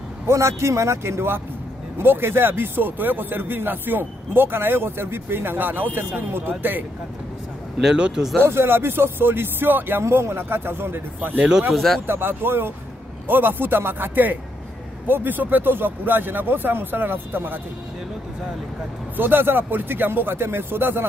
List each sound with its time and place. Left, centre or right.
0.3 s speech: right
7.8 s speech: centre
8.4 s speech: right
11.7 s speech: centre
12.1 s speech: right
19.1 s speech: right